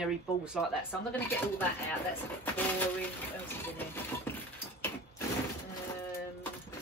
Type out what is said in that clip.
Balls like that. So I'm not going to get all that out. That's a bit boring. What else is in here?